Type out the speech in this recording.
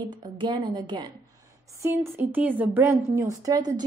Again and again. Since it is a brand new strategy,